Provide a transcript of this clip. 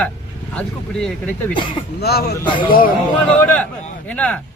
அதுக்கு கிடைத்த வெற்றி. உங்களோட என்ன?